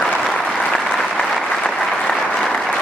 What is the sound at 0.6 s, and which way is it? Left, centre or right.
Applause, centre.